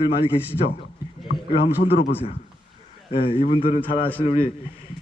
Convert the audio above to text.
많이 계시죠? 이거 한번 손 들어보세요. 예, 이분들은 잘 아시는 우리.